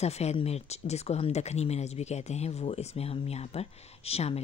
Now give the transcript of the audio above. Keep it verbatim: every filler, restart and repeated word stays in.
सफ़ेद मिर्च जिसको हम दखनी मिर्च भी कहते हैं, वो इसमें हम यहाँ पर शामिल।